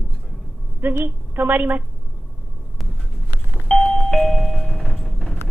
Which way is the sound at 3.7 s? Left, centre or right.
Centre.